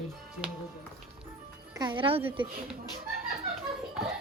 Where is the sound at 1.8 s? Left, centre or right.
Centre.